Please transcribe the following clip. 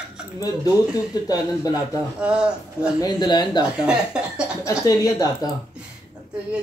मैं दो ट्यूब तो चैनल बनाता, मैं इंग्लैंड आता, मैं ऑस्ट्रेलिया जाता।